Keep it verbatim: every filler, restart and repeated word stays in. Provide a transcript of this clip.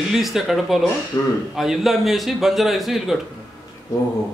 ఇల్లు ఇస్తే కడపలో ఆ ఇల్లు అమ్మేసి బంజారా హిల్స్ ఇల్లు కట్టుకున్నాం. ఓహో.